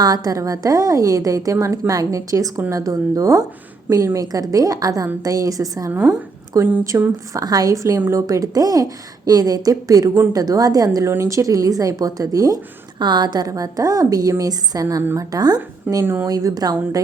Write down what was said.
ఆ తర్వాత ఏదైతే మనకి మ్యాగ్నేట్ చేసుకున్నది ఉందో మిల్ మేకర్ది అదంతా వేసేసాను. కొంచెం హై ఫ్లేమ్లో పెడితే ఏదైతే పెరుగు ఉంటుందో అది అందులో నుంచి రిలీజ్ అయిపోతుంది. ఆ తర్వాత బియ్యం వేసేసాను అనమాట. నేను ఇవి బ్రౌన్ రైస్.